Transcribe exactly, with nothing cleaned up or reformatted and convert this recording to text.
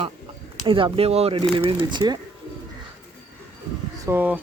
இது அப்படியே ஓவர் அடியில் விழுந்துச்சு. ஸோ.